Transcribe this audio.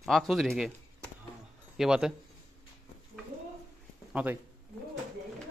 आँख सूज रही है, ये बात है। हाँ ताई।